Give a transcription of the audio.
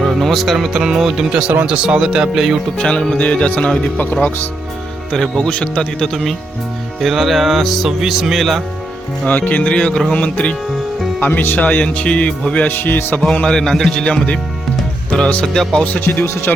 नमस्कार मित्रांनो, तुमच्या सर्वांचं स्वागत आहे आपल्या यूट्यूब चॅनलमध्ये, ज्याचं नाव आहे दीपक रॉक्स. तर हे बघू शकता तिथं तुम्ही, येणाऱ्या 26 मेला केंद्रीय गृहमंत्री अमित शहा यांची भव्य अशी सभा होणार आहे नांदेड जिल्ह्यामध्ये. तर सध्या पावसाचे दिवस चालू.